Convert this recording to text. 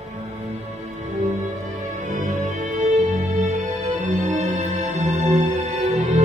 (no speech)